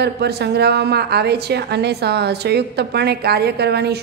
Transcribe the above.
પર સંગ્રહવામાં આવે છે અને સંયુક્તપણે કાર્ય કરવાની.